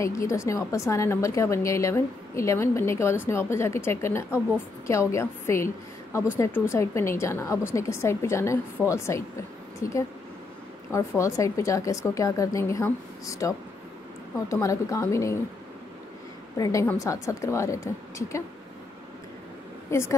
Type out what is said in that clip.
आएगी तो उसने वापस आना, नंबर क्या बन गया 11। 11 बनने के बाद उसने वापस जाके चेक करना है, अब वो क्या हो गया, फेल। अब उसने ट्रू साइड पे नहीं जाना, अब उसने किस साइड पे जाना है, फॉल्स साइड पे, ठीक है। और फॉल्स साइड पे जाके इसको क्या कर देंगे हम, स्टॉप। और तुम्हारा कोई काम ही नहीं है, प्रिंटिंग हम साथ साथ करवा रहे थे, ठीक है। इसका।